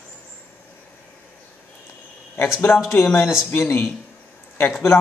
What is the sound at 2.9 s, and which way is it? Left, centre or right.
Speech, left.